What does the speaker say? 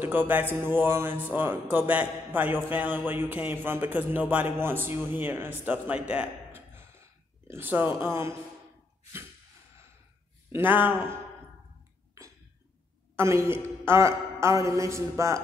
To go back to New Orleans or go back by your family where you came from because nobody wants you here and stuff like that. So now, I mean, I already mentioned about